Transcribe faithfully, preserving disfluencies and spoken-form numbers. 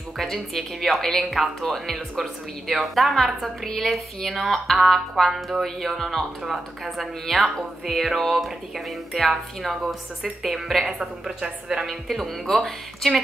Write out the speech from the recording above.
Agenzie che vi ho elencato nello scorso video. Da marzo-aprile fino a quando io non ho trovato casa mia, ovvero praticamente a fino agosto-settembre, è stato un processo veramente lungo. Ci